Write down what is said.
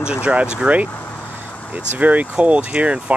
Engine drives great. It's very cold here in